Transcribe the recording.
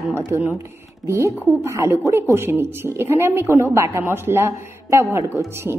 মতো নুন দিয়ে খুব ভালো করে কষে নিচ্ছি। এখানে আমি কোনো বাটা মশলা ব্যবহার করছি।